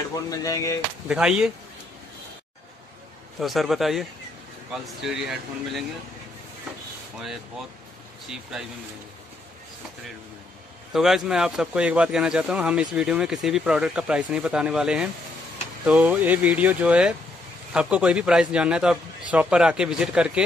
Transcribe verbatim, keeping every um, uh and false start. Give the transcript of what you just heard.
Headphone मिल जाएंगे। दिखाइए। तो सर बताइए। Pulse three D headphone मिलेंगे और ये बहुत चीप प्राइस में मिलेंगे, सस्ते रेट में मिलेंगे। तो गाइस मैं आप सबको एक बात कहना चाहता हूँ, हम इस वीडियो में किसी भी प्रोडक्ट का प्राइस नहीं बताने वाले हैं। तो ये वीडियो जो है, आपको कोई भी प्राइस जानना है तो आप शॉप पर आके विजिट करके।